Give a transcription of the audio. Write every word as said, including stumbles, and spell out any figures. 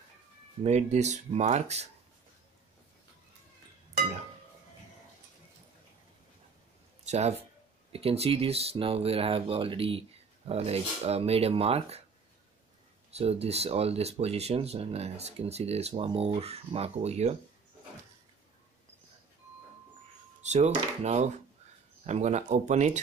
made these marks. Yeah. So I have, you can see this now where I have already uh, like uh, made a mark. So this all these positions, and as you can see there's one more mark over here. So now I'm gonna open it.